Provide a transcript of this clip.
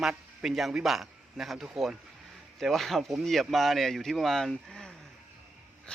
มัดเป็นยางวิบากนะครับทุกคน แต่ว่าผมเหยียบมาเนี่ยอยู่ที่ประมาณ